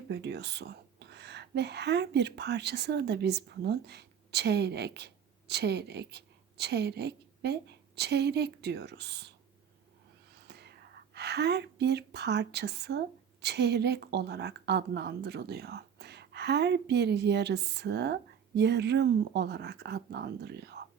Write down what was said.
Bölüyorsun. Ve her bir parçasını da biz bunun çeyrek, çeyrek, çeyrek ve çeyrek diyoruz. Her bir parçası çeyrek olarak adlandırılıyor. Her bir yarısı yarım olarak adlandırıyor.